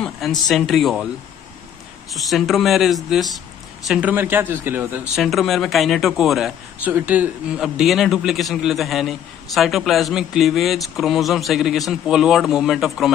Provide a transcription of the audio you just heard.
And centriole. So centromere is this. Centromere क्या चीज के लिए होता है? सेंट्रोमेयर में काइनेटोकोर है, so it is, अब डीएनए डुप्लीकेशन के लिए तो है नहीं। Cytoplasmic cleavage, chromosome segregation, poleward movement of.